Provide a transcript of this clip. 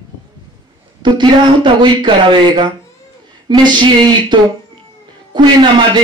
Tutirahota gũikara wega mĩciĩ itũ kwĩna mathĩna.